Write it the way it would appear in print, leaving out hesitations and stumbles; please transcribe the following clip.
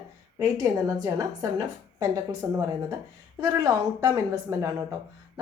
Wait ചെയ്യുന്ന എനർജിയാണ് seven of pentacles എന്ന് പറയുന്നത്. ഇതൊരു long term investment ആണ് കേട്ടോ.